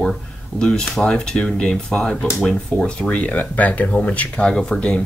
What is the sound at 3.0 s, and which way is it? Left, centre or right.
Speech, centre.